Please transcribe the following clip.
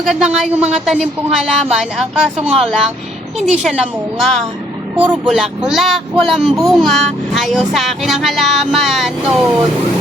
Maganda nga yung mga tanim kong halaman, ang kaso nga lang, hindi siya namunga. Puro bulaklak, walang bunga. Ayaw sa akin ang halaman noon.